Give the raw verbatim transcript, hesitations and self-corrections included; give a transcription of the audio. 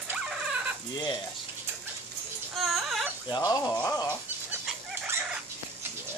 Yes. Yeah.